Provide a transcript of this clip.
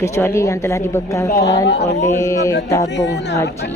Kecuali yang telah dibekalkan oleh Tabung Haji.